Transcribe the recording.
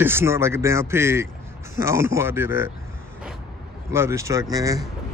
Snort like a damn pig. I don't know why I did that. Love this truck, man.